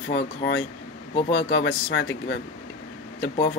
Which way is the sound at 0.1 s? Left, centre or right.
Left.